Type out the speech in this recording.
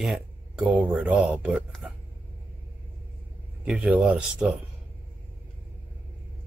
Can't go over it all, but it gives you a lot of stuff.